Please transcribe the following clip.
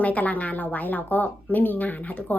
ในตารางงานเราไว้เราก็ไม่มีงานค่ะทุกคน